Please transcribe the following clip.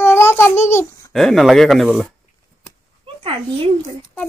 কান্দি দিম। এ নালাগে কান্দিবলৈ। কান্দিয়ে দিম।